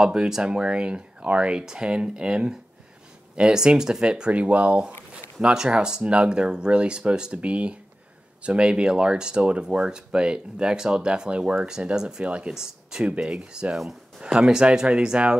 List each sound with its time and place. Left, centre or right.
0.0 s speech: centre
4.3 s speech: right
13.7 s speech: centre
14.2 s speech: centre